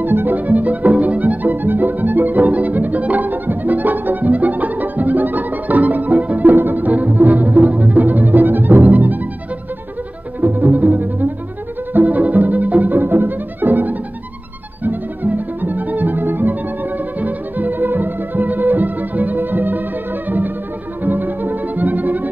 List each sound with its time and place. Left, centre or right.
0.0 s music: right
10.4 s bowed string instrument: right
11.9 s music: right
14.8 s violin: right
20.2 s music: right